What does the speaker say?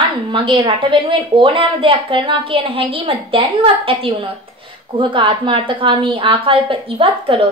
මගේ රට වෙනුවෙන් ඕනෑම දෙයක් කරනවා කියන හැඟීම දැන්වත් ඇති වුණොත්, කුහක ආත්මාර්ථකාමී ආකල්ප ඉවත් කළොත්.